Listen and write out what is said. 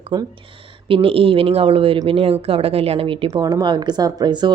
പിന്നെ ഈവനിങ് അവൾ വരും. പിന്നെ ഞങ്ങൾക്ക് അവിടെ കല്യാണ വീട്ടിൽ പോകണം. അവനക്ക് സർപ്രൈസ്.